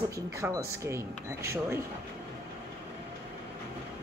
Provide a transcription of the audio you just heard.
Looking colour scheme, actually.